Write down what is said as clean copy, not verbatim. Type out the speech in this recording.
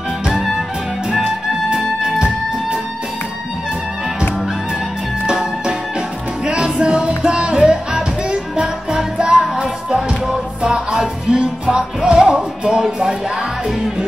Я солдат. Не обидно, когда остается один патрон, только я и.